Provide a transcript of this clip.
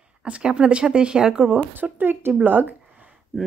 আজকে আপনাদের সাথে শেয়ার করব ছোট্ট একটি ব্লগ।